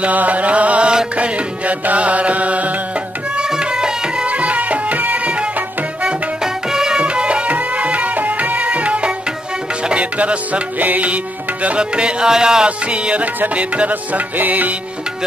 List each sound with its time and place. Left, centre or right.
0.0 s music: right
3.3 s music: centre
4.3 s music: right
6.4 s music: centre; by 11.1 s right
11.6 s music: right
12.6 s music: right